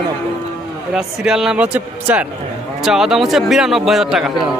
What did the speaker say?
এটা serial number হচ্ছে 4, চাওয়া দাম হচ্ছে 92,000 টাকা।